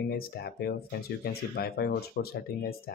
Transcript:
Guys, tap here. Friends, you can see Wi-Fi hotspot setting guys, tap.